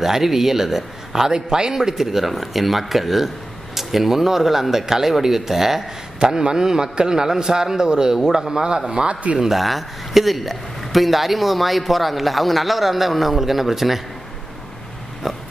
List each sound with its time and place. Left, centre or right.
0.0 s speech: centre
1.3 s speech: right
6.1 s a man's voice: right
9.6 s speech: centre
15.2 s speech: centre